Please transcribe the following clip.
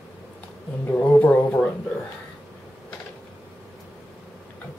Under, over, over, under. Cut